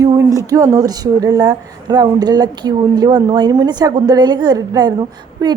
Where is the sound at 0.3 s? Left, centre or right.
Centre.